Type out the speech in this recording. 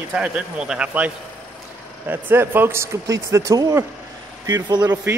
Tires, they're more than half-life. That's it, folks. Completes the tour. Beautiful little field.